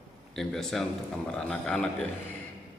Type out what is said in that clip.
Yang biasa untuk kamar anak-anak ya.